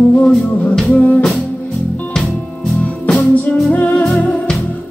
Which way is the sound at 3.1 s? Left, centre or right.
Left.